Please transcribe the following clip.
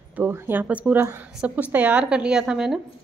तो यहाँ पर पूरा सब कुछ तैयार कर लिया था मैंने।